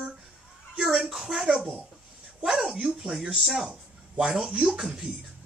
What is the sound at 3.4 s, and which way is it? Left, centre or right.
Speech, centre.